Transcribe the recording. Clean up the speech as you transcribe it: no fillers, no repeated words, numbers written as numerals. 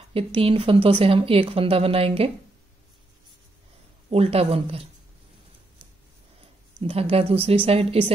ये 3 फंदों से हम एक फंदा बनाएंगे उल्टा बुनकर, धागा दूसरी साइड। इसे।